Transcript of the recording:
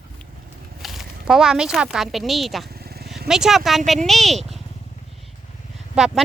เพราะว่าไม่ชอบการเป็นหนี้จ้ะ ไม่ชอบการเป็นหนี้ แบบมัน